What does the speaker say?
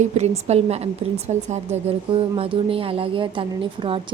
Principal sir దగ్గరకు మధుని అలాగే తనని ఫ్రాడ్.